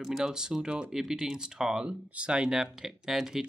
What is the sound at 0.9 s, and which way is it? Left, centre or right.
Speech, centre.